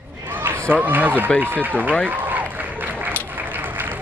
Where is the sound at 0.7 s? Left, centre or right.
Right.